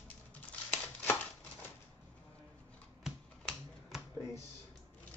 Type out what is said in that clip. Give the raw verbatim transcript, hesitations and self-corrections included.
Base.